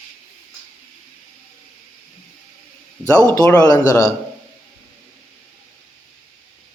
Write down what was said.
जाऊ थोड्या वेळानं जरा.